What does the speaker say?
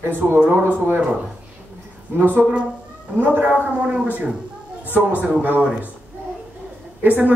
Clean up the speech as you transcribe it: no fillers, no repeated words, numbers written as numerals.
En su dolor o su derrota. Nosotros no trabajamos en educación, somos educadores. Esa es